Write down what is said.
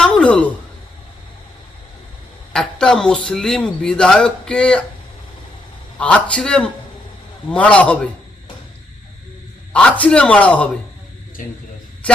কেমন হলো? একটা মুসলিম বিধায়ককে আছড়ে মারা হবে, আছড়ে মারা হবে।